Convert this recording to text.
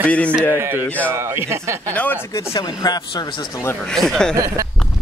Beating the actors. You know it's a good show when craft services delivers. So.